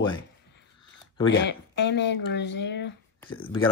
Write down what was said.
Way. Who we got? Amed Rosario. We got.